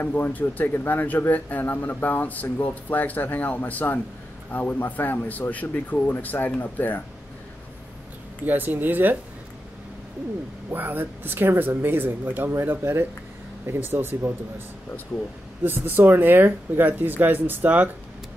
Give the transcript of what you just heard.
I'm going to take advantage of it, and I'm going to bounce and go up to Flagstaff, hang out with my son, with my family. So it should be cool and exciting up there. You guys seen these yet? Ooh, wow, this camera's amazing. Like, I'm right up at it. I can still see both of us. That's cool. This is the Suorin Air. We got these guys in stock.